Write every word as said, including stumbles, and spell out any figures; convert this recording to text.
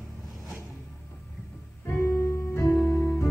(no speech)